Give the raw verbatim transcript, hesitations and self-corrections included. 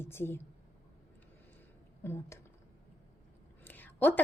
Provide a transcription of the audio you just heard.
От. От.